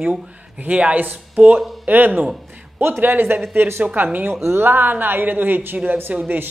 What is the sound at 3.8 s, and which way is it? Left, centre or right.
Speech, right.